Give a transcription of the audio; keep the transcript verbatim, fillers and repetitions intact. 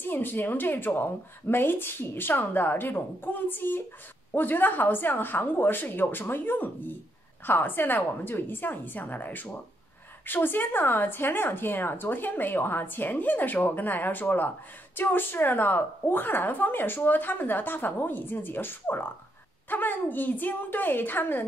进行这种媒体上的这种攻击，我觉得好像韩国是有什么用意。好，现在我们就一项一项的来说。首先呢，前两天啊，昨天没有哈，前天的时候跟大家说了，就是呢，乌克兰方面说他们的大反攻已经结束了，他们已经对他们。